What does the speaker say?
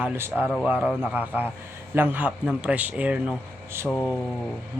Halos araw-araw nakakalanghap ng fresh air, no. So,